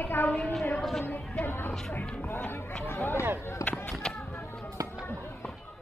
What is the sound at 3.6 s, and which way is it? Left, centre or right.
Speech, left.